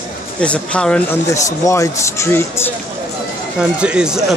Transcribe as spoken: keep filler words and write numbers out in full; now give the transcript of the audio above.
is apparent on this wide street, and it is a